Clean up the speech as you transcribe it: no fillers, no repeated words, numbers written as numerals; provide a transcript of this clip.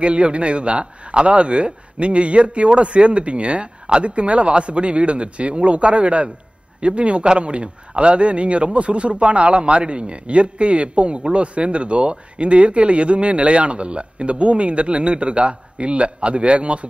கேள்வி அப்படின்னா இதுதான். அதாவது நீங்க இயற்கையோட சேர்ந்துட்டீங்க, அதுக்கு மேல வாசப்படி வீடு வந்துருச்சு, உங்களை உட்கார விடாது. எப்படி நீ உட்கார முடியும்? அதாவது நீங்க ரொம்ப சுறுசுறுப்பான ஆளா மாறிடுவீங்க. இயற்கை எப்போ உங்களுக்குள்ள சேர்ந்துருதோ, இந்த இயற்கையில எதுவுமே நிலையானதல்ல. இந்த பூமி இந்த இடத்துல நின்னுகிட்டு இருக்கா? இல்ல, அது வேகமா.